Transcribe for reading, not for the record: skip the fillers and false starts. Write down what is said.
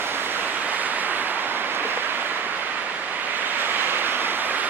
(no speech)